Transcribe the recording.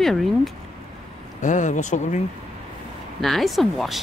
A ring. What sort of ring? Nice, a wash.